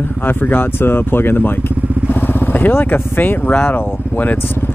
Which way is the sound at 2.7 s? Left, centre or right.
Left.